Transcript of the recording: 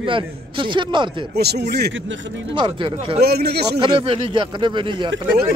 تسير الله يرضي. وسوليه. الله يرضي. قلب عليا قلب عليا قلب.